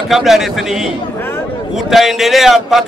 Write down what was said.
Kabla ya leseni hii utaendelea mpaka.